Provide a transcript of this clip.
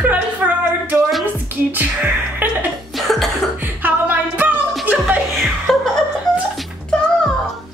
Crush for our dorm ski trip. How am I both? Stop.